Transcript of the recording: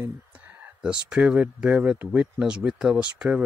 The Spirit beareth witness with our spirit.